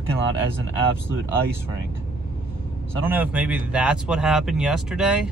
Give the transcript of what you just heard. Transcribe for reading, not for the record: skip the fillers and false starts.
Parking lot as an absolute ice rink. So I don't know if maybe that's what happened yesterday.